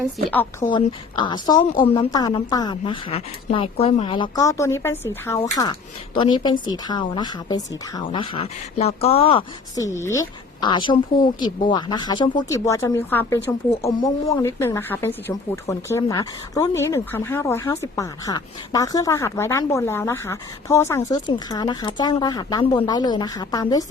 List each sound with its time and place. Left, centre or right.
0.0 s speech: centre
0.7 s speech: centre